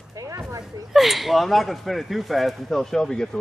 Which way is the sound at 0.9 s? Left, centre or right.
Centre.